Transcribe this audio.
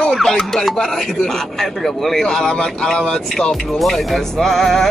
Paling paling parah itu. Parah itu nggak boleh. Itu alamat alamat astagfirullah itu.